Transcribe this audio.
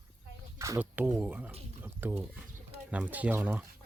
รถตู้ รถตู้ นำเที่ยวเนาะ